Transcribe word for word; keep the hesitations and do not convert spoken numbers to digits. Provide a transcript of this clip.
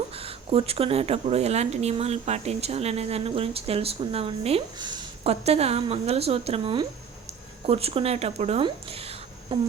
కూర్చుకునేటప్పుడు ఎలాంటి నియమాలను పాటించాలి అనే దాని గురించి తెలుసుకుందామండి. కొత్తగా మంగళసూత్రము కూర్చుకునేటప్పుడు.